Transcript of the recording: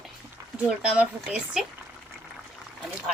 ঝোলটা আমার ফুটে এসছে। আমি।